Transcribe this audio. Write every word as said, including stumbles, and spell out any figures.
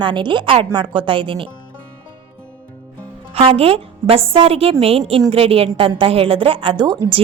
ನಾನಿಲ್ಲಿ ಆ್ಯಡ್ ಮಾಡ್ಕೋತಾ ಇದ್ದೀನಿ. ಹಾಗೆ ಬಸ್ಸಾರಿಗೆ ಮೇನ್ ಇಂಗ್ರೀಡಿಯೆಂಟ್ ಅಂತ ಹೇಳಿದ್ರೆ ಅದು.